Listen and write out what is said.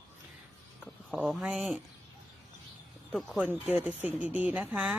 ก็ขอให้ ทุกคนเจอแต่สิ่งดีๆนะคะ